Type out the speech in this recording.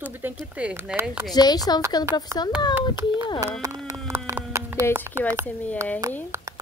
YouTube tem que ter, né, gente? Gente, estamos ficando profissional aqui, ó. Gente, aqui vai ser MR.